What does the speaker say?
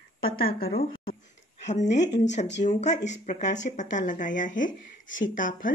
पता करो। हमने इन सब्जियों का इस प्रकार से पता लगाया है। सीताफल।